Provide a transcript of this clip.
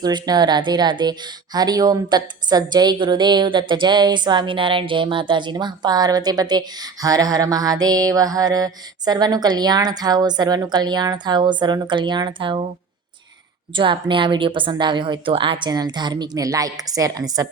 કૃષ્ણ, રાધે રાધે, હરિઓમ તત્ સત, જય ગુરુદેવ દત્ત, જય સ્વામિનારાયણ, જય માતાજી, નમઃ પાર્વતી પતે, હર હર મહાદેવ હર. સર્વનું કલ્યાણ થાઓ, સર્વનું કલ્યાણ થાઓ, સર્વનું કલ્યાણ થાઓ. જો આપને આ વિડીયો પસંદ આવ્યો હોય તો આ ચેનલ ધાર્મિકને લાઇક, શેર અને